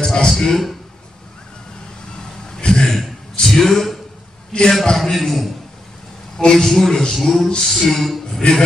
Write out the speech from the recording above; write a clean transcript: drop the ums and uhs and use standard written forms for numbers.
Parce que Dieu qui est parmi nous, au jour le jour, se révèle.